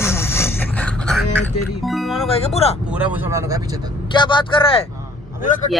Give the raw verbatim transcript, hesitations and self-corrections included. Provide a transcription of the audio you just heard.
तेरी मुसलमानों का है क्या पूरा? पूरा मुसलमानों का पीछे तक। क्या बात कर रहा है? पूरा।